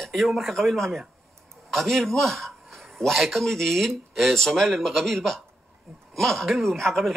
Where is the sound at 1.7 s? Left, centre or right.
Centre.